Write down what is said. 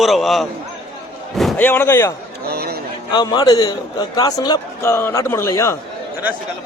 ரூபாவா? ஐயா வணக்கம் ஐயா. மாடு இது கிராஸுங்களா நாட்டு மாடுங்களா ஐயா?